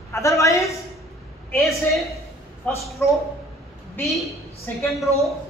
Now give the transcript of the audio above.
Otherwise A से first row, B second row,